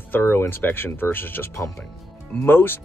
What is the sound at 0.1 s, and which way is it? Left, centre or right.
Speech, left.